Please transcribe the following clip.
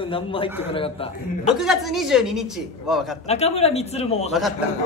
何も入ってこなかった。6月22日は分かった。中村充も分かった。